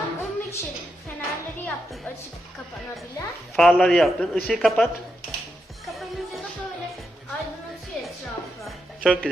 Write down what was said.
Onun için fenerleri yaptım açıp kapanabilen. Farları yaptın. Işığı kapat. Kapanınca da böyle aydınlatıyor etrafı. Çok güzel.